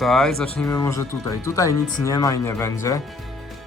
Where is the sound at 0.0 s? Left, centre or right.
Centre.